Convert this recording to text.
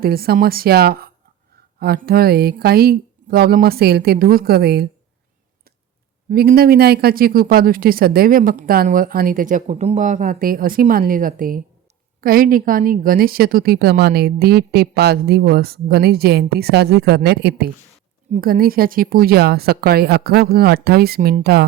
समस्या, अडथळे, काही प्रॉब्लेम असेल ते दूर करेल. विघ्नविनायकाची कृपादृष्टी सदैव भक्तांवर आणि त्याच्या कुटुंबावर राहते असे मानले जाते. काही ठिकाणी गणेश चतुर्थीप्रमाणे 1.5 ते 5 दिवस गणेश जयंती साजरी करण्यात येते. गणेशाची पूजा सकाळी 11 वाजून 28 मिनिटा.